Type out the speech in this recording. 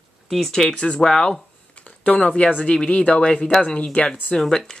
These tapes as well. Don't know if he has a DVD though, but if he doesn't, he'd get it soon. But